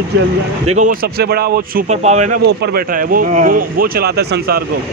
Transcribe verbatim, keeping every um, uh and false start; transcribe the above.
चल रहा है। देखो वो सबसे बड़ा वो सुपर पावर है ना, वो ऊपर बैठा है, वो हाँ। वो वो चलाता है संसार को।